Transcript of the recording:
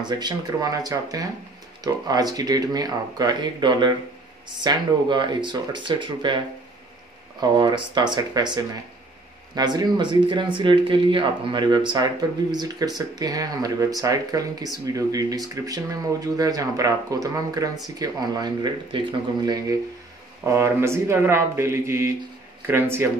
Transaction करवाना चाहते हैं तो आज की डेट में आपका $1 सेंड होगा 168 रुपये और 67 पैसे में। नाजरीन, मज़ीद करेंसी रेट के लिए आप हमारी वेबसाइट पर भी विज़िट कर सकते हैं। हमारी वेबसाइट का लिंक इस वीडियो की डिस्क्रिप्शन में मौजूद है, जहां पर आपको तमाम करेंसी के ऑनलाइन रेट देखने को मिलेंगे। और मज़ीद अगर आप डेली की करेंसी।